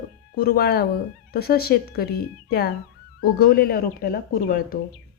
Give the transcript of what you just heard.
कुरवाळावं तसं शेतकरी त्या उगवलेल्या रोपट्याला कुरवाळतो.